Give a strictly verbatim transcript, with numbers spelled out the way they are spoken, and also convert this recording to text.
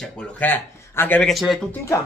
Cioè, quello che è. Anche perché ce l'hai tutti in campo.